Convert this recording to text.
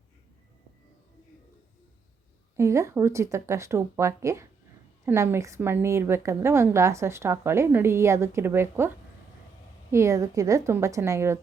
ಈಗ ರುಚಿ ತಕ್ಕಷ್ಟು ಉಪ್ಪು ಹಾಕಿ ಚೆನ್ನಾಗಿ ಮಿಕ್ಸ್ ಮಾಡಿ. ನೀರು ಬೇಕಂದರೆ ಒಂದು ಗ್ಲಾಸಷ್ಟು ಹಾಕ್ಕೊಳ್ಳಿ. ನೋಡಿ, ಈ ಅದಕ್ಕಿರಬೇಕು. ಈ ಅದಕ್ಕಿದ್ರೆ ತುಂಬ ಚೆನ್ನಾಗಿರುತ್ತೆ.